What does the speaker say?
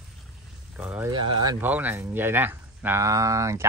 Trời ơi, ở thành phố này vậy nè. Đó,